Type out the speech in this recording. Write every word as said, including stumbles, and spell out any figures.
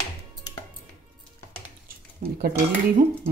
मैंने कटोरी ली हूँ।